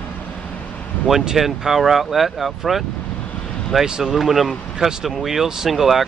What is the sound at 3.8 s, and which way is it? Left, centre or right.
Speech, centre.